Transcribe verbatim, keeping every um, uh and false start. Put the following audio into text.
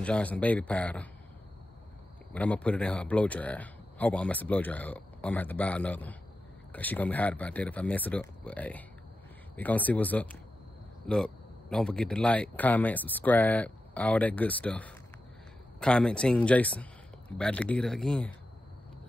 Johnson baby powder. But I'm gonna put it in her blow dryer. I hope I don't mess the blow dryer up. I'm gonna have to buy another one, cause she gonna be hot about that if I mess it up. But hey, we gonna see what's up. Look, don't forget to like, comment, subscribe, all that good stuff. Comment Team Jason. About to get her again.